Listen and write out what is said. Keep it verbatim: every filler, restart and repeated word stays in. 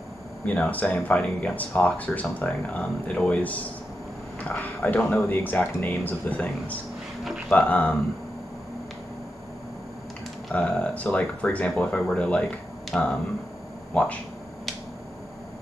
You know, say I'm fighting against Fox or something, um, it always, I don't know the exact names of the things, but um, uh, so like, for example, if I were to like, um, watch.